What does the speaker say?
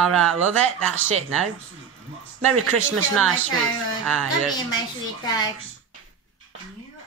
All right, love it. That's it now. Merry Christmas, my sweet. Come here, my sweetheart.